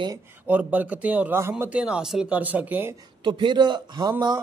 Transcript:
और बरकतें और रहमतें ना हासिल कर सकें, तो फिर हम।